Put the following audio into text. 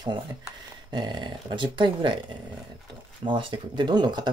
本はね。10回ぐらい、回していく。で、どんどん硬